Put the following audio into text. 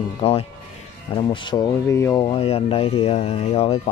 Coi. Ở một số video gần đây thì do cái.